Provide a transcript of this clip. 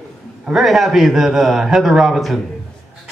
I'm very happy that Heather Robinson